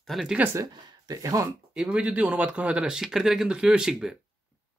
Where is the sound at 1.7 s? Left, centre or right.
Right.